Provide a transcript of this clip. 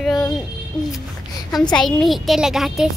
हम साइड में ईंटें लगाते।